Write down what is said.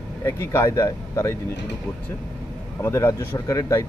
একই কায়দায় তারা এই জিনিসগুলো করছে। আমাদের রাজ্য সরকারের দায়িত্ব।